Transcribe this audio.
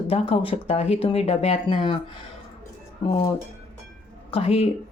सुद्धा खाऊ शकता. हे तुम्ही डब्यात ना काही.